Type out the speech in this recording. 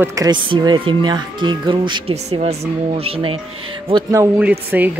Вот красивые эти мягкие игрушки всевозможные. Вот на улице.